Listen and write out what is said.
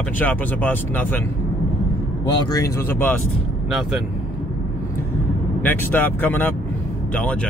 And Shop was a bust, nothing. Walgreens was a bust, nothing. Next stop coming up, Dollar General.